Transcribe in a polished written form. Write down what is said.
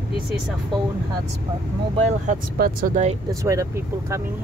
This is a phone hotspot, mobile hotspot. So that's why the people coming.